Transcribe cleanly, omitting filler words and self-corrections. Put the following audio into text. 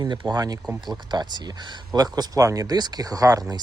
Непоганій комплектації. Легкосплавні диски, гарний.